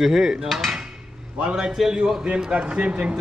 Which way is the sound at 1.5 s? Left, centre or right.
Centre.